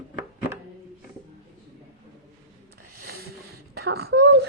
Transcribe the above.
Taxıl.